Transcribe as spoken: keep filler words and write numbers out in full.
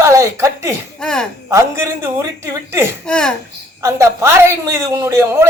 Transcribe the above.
கட்டி அங்கிருந்து உருட்டி விட்டு அந்த பாறையின் மீது உன்னுடைய மூளை.